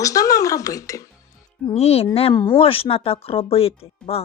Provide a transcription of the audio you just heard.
Можна нам робити? Ні, не можна так робити.